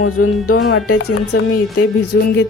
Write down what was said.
मोजून 2 वाट्या चिंच मी इथे भिजवून घेतली.